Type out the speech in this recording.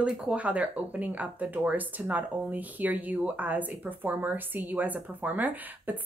Really cool how they're opening up the doors to not only hear you as a performer, see you as a performer, but